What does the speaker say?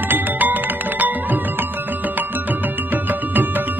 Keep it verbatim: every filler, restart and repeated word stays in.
(no speech)